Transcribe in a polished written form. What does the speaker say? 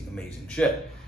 Amazing shit.